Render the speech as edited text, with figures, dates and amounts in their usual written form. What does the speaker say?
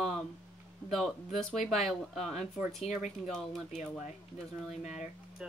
Though this way by M14, or we can go Olympia way. It doesn't really matter.